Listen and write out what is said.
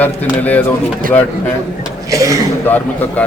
ವಿದ್ಯಾರ್ಥಿ ನಿಲಯದ ಒಂದು ಉದ್ಘಾಟನೆ, ಧಾರ್ಮಿಕ.